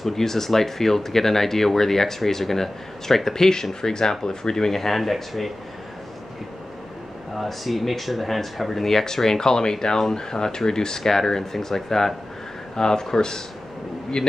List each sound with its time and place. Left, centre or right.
0.0 s speech: centre
7.3 s speech: centre
12.7 s speech: left